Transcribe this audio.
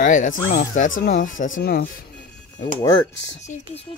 All right, that's enough. That's enough. That's enough. It works. Safety switch.